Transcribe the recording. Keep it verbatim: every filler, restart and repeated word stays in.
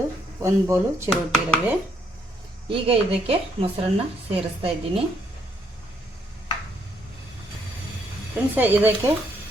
ಒಂದು ಬೌಲು ಚಿರೋಟಿ ರವೆ. ಈಗ ಇದಕ್ಕೆ ಮೊಸರನ್ನ ಸೇರಿಸ್ತಾ ಇದ್ದೀನಿ ಫ್ರೆಂಡ್ಸ್. ಇದಕ್ಕೆ.